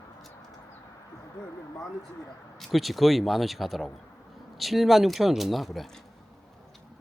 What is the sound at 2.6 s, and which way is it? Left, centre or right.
Speech, centre.